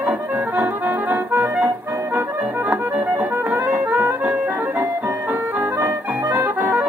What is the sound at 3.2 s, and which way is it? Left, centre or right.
Music, right.